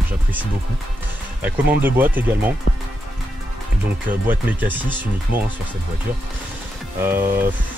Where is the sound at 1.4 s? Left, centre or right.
Centre.